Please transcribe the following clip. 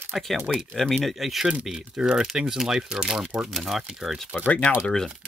I can't wait. I mean, it shouldn't be. There are things in life that are more important than hockey cards, but right now there isn't.